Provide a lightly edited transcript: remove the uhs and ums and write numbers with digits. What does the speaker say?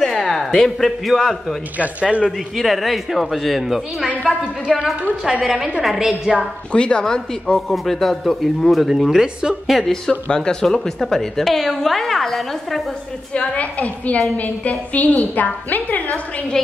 Sempre più alto il castello di Kira e Ray stiamo facendo. Sì, ma infatti più che una cuccia è veramente una reggia. Qui davanti ho completato il muro dell'ingresso e adesso manca solo questa parete. E voilà, la nostra costruzione è finalmente finita. Mentre il nostro